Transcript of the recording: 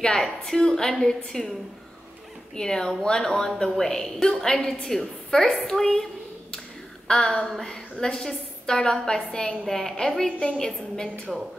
Got two under two, you know, one on the way. Two under two. Firstly, let's just start off by saying that everything is mental.